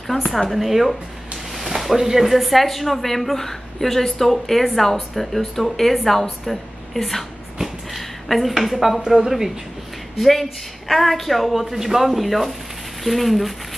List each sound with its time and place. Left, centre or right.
0.5 s a woman's voice: centre
7.6 s a sound: centre
9.1 s speech: centre
10.1 s speech: centre